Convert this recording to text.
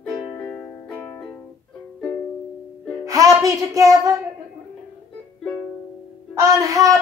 Happy together, unhappy.